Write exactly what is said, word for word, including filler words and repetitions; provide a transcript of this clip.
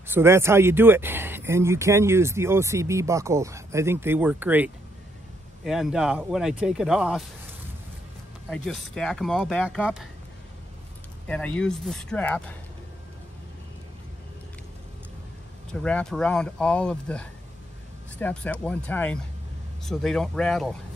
So that's how you do it. And you can use the O C B buckle. I think they work great. And uh, when I take it off, I just stack them all back up, and I use the strap to wrap around all of the steps at one time so they don't rattle.